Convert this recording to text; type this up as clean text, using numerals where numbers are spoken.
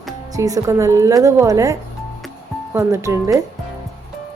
ചീസൊക്കെ നല്ലതുപോലെ വന്നിട്ടുണ്ട്.